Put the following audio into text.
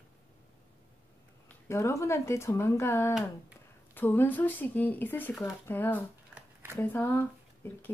여러분한테 조만간 좋은 소식이 있으실 것 같아요. 그래서 이렇게.